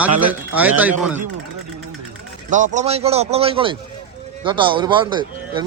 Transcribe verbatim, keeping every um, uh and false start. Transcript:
ആദ്യത്തെ ഐഫോൺ. ഇതാ പപ്പടം വാങ്ങിക്കോളെ, പപ്പടം വാങ്ങിക്കോളെ. കേട്ടോ, ഒരുപാടുണ്ട്.